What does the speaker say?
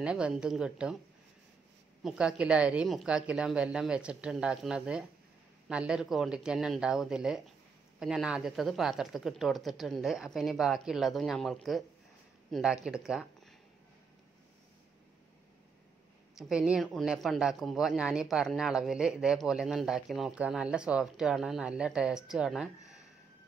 തന്നെ വെന്തും കിട്ടും. 3/4 കിലോ അരി 3/4 കിലോ വെല്ലം വെച്ചിട്ട് ഉണ്ടാക്കുന്നത് നല്ലൊരു ക്വാണ്ടിറ്റി തന്നെ ഉണ്ടാവും ഇതിൽ. അപ്പം ഞാൻ ആദ്യത്തത് പാത്രത്തിൽ ഇട്ട് കൊടുത്തിട്ടുണ്ട്. അപ്പം ഇനി ബാക്കിയുള്ളതും നമ്മൾക്ക് ഉണ്ടാക്കിയെടുക്കാം. അപ്പം ഇനി ഉണ്ണിയപ്പം ഉണ്ടാക്കുമ്പോൾ ഞാനീ പറഞ്ഞ അളവിൽ ഇതേപോലെ ഒന്ന് ഉണ്ടാക്കി നോക്കുക. നല്ല സോഫ്റ്റുമാണ്, നല്ല ടേസ്റ്റുമാണ്.